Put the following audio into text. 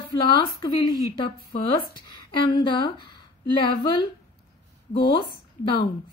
Flask will heat up first and the level goes down.